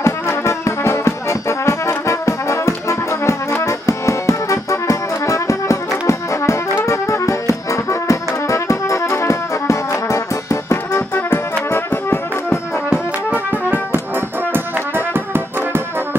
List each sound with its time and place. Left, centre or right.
0.0 s brass instrument: left
3.6 s music: left
11.1 s brass instrument: left
12.9 s music: right
14.5 s brass instrument: right